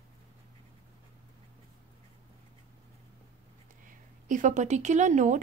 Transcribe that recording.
If a particular node